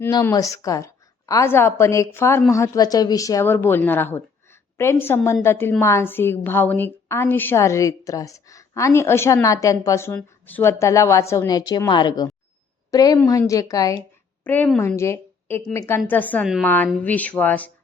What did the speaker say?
नमस्कार. आज आपण एक फार महत्त्वाच्या विषयावर बोलणार आहोत. प्रेमसंबंधातील मानसिक, भावनिक आणि शारीरिक त्रास आणि अशा नात्यांपासून स्वतःला वाचवण्याचे मार्ग. प्रेम म्हणजे काय? प्रेम म्हणजे एकमेकांचा सन्मान, विश्वास.